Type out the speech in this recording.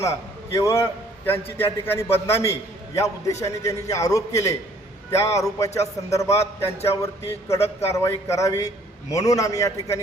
केवळ त्यांची त्या ठिकाणी बदनामी या उद्देशाने त्यांनी जे आरोप केले, त्या आरोपाच्या संदर्भात त्यांच्यावरती कडक कारवाई करावी म्हणून आम्ही या ठिकाणी.